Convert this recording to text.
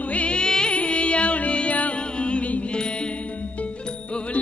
ဝေးရောက်လေရောက်မိနေ။